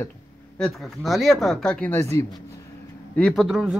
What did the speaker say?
Это как на лето, как и на зиму. И подразумевается.